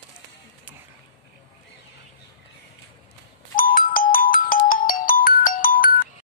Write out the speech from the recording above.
(no speech)